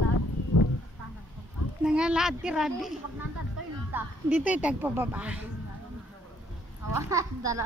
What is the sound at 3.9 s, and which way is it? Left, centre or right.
A woman's voice, centre.